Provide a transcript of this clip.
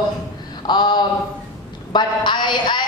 But I